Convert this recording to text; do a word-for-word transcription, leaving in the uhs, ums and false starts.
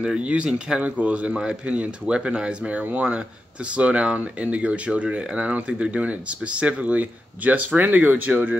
They're using chemicals, in my opinion, to weaponize marijuana to slow down indigo children, and I don't think they're doing it specifically just for indigo children.